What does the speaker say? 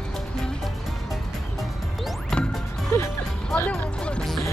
あ、でも。